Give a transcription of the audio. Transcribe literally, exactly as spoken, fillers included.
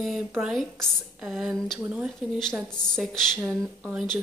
Breaks, and when I finish that section, I just